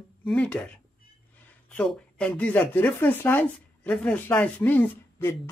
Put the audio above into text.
meter. So, and these are the reference lines. Reference lines means that